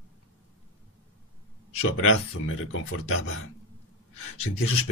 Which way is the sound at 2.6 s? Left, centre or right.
Left.